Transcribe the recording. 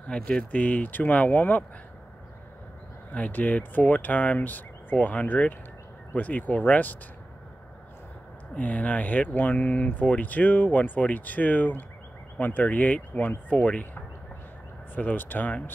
I did the 2-mile warm-up. I did 4 times 400 with equal rest. And I hit 142, 142, 138, 140 for those times.